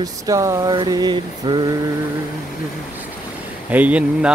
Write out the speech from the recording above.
Started first. Hey, and